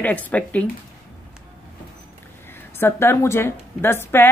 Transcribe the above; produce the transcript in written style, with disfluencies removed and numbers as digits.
Expecting. 17મું છે, the.